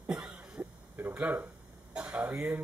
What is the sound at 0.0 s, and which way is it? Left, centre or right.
Cough, centre.